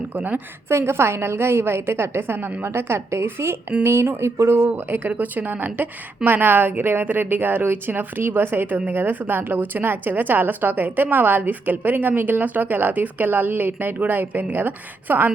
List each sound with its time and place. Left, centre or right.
0.1 s a woman's voice: right
0.7 s a woman's voice: right
4.7 s speech: right